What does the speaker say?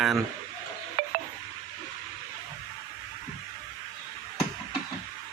าน